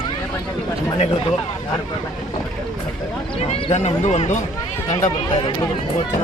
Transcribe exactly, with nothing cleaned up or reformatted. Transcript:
ಮನೆಗಳದ್ದು ಈಗ ನಮ್ಮದು ಒಂದು ತಂಡ ಬರ್ತಾ ಇದೆ, ಹುಡುಗರು ಮೂವತ್ತು ಜನ.